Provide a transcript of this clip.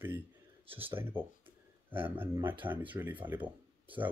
be sustainable, and my time is really valuable. So.